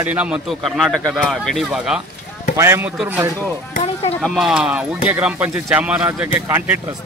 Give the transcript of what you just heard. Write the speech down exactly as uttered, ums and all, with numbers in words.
ನಾಡಿನ ಮತ್ತು ಕರ್ನಾಟಕದ ಗಡಿ ಭಾಗ ಕೊಯಮತ್ತೂರು ಮತ್ತು ನಮ್ಮ ಉಗ್ಯ ಗ್ರಾಮ ಪಂಚಾಯತ್ ಚಾಮರಾಜಕ್ಕೆ ಕಾಂಟ್ರಾಕ್ಟ್ ರಸ್ತೆ.